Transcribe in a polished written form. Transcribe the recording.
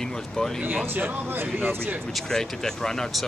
Was bowling, and, you know, which created that run out. So.